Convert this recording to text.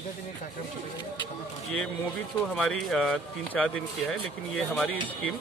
ये मूवी तो हमारी 3-4 दिन की है, लेकिन ये हमारी स्कीम।